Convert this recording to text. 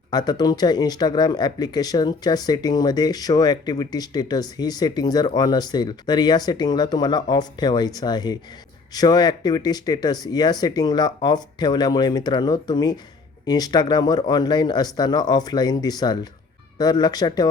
आता तुमच्या इंस्टाग्राम ॲप्लिकेशनच्या सेटिंगमध्ये show activity status ही सेटिंग जर ऑन असेल तर या सेटिंगला तुम्हाला ऑफ ठेवायचं आहे. Show activity status या सेटिंगला ऑफ ठेवल्यामुळे मित्रांनो, तुम्ही इंस्टाग्रामवर ऑनलाईन असताना ऑफलाईन दिसाल. तर लक्षात ठेवा.